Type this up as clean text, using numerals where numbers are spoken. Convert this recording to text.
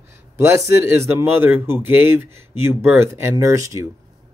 Blessed is the mother who gave you birth and nursed you.